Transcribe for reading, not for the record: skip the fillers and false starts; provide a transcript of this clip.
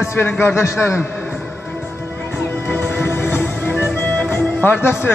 Səs verin qardaşlarım. Hardasınız?